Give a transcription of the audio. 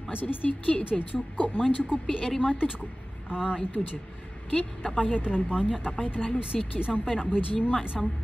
Maksudnya sikit je, cukup mencukupi area mata cukup. Itu je. Okay, tak payah terlalu banyak, tak payah terlalu sikit sampai nak berjimat.